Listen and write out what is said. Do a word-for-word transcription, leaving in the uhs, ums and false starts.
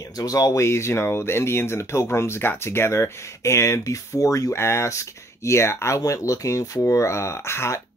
It was always, you know, the Indians and the Pilgrims got together. And before you ask, yeah, I went looking for a hot